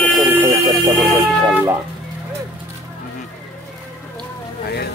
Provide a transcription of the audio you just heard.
শরীক হওয়ার চেষ্টা করবো ইনশাআল্লাহ।